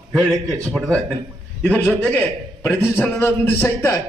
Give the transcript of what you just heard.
ಹೇಳಲಿಕ್ಕೆ ಇಷ್ಟಪಡ್ತಾ ಇದ್ದೇನೆ. ಇದ್ರ ಜೊತೆಗೆ ಪ್ರತಿ ಸಲದಂತೆ ಸಹಿತ.